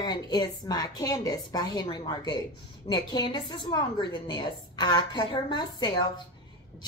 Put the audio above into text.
Is my Candace by Henry Margu. Now, Candace is longer than this. I cut her myself.